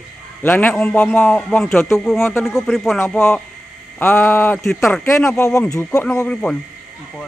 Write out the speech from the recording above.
Lah nek umpama wong do tuku ngoten niku pripun, apa diterke napa wong jukuk napa pripun?